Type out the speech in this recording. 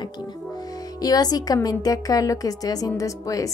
Máquina. Y básicamente acá lo que estoy haciendo es pues